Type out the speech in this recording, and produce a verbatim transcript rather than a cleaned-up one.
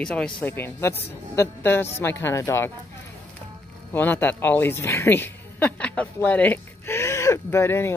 He's always sleeping. That's that, that's my kind of dog. Well, not that Ollie's very athletic, but anyway.